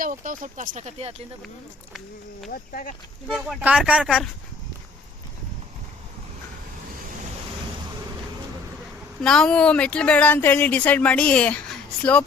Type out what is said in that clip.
ಹೋಗ್ತಾವ, ಸ್ವಲ್ಪ ಕಷ್ಟ ಆಕತಿ ಅತ್ಲಿಂದ. Car car car. ನಾವು ಮೆಟ್ಲು ಬೇಡ ಅಂತ ಹೇಳಿ ಡಿಸೈಡ್ ಮಾಡಿ ಸ್ಲೋಪ್.